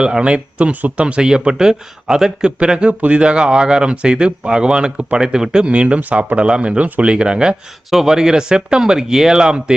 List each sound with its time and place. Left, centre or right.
0.0 s speech: centre
1.0 s speech: centre